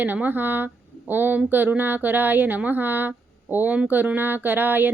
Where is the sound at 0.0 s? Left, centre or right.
Right.